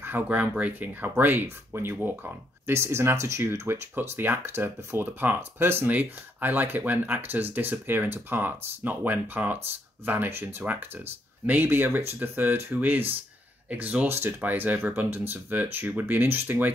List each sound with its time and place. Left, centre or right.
0.3 s speech: right
3.9 s speech: right
14.0 s speech: right